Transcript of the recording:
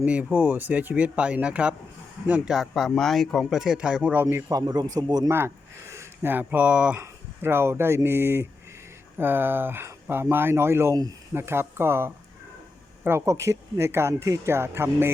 มีผู้เสียชีวิตไปนะครับ เนื่องจากป่าไม้ของประเทศไทยของเรามีความอุดมสมบูรณ์มาก นะพอเราได้มี ป่าไม้น้อยลงนะครับ ก็ เราก็คิดในการที่จะทำเม